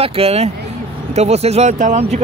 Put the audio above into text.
Bacana, né? Então vocês vão estar lá no Dica.